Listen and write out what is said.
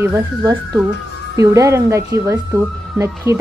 वस्तू, पिवळ्या रंगाची वस्तू नक्की.